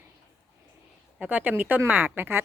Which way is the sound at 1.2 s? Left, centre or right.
Centre.